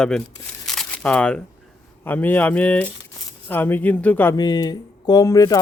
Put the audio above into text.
যাবেন। আর আমি কিন্তু কম রেট।